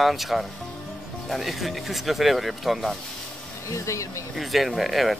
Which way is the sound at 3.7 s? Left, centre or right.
Left.